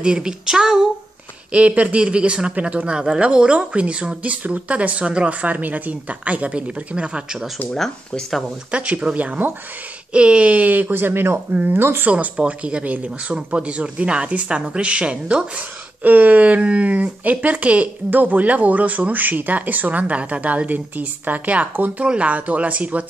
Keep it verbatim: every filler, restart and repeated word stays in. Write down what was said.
Dirvi ciao e per dirvi che sono appena tornata dal lavoro, quindi sono distrutta. Adesso andrò a farmi la tinta ai capelli perché me la faccio da sola questa volta, ci proviamo, e così almeno non sono sporchi i capelli, ma sono un po' disordinati, stanno crescendo. E, e perché dopo il lavoro sono uscita e sono andata dal dentista che ha controllato la situazione.